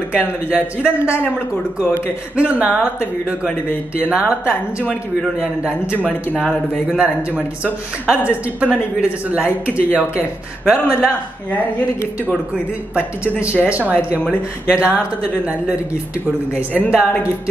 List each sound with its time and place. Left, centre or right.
0.5 s speech: centre
2.3 s speech: centre
7.0 s speech: centre
13.4 s speech: centre